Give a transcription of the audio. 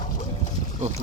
Oh.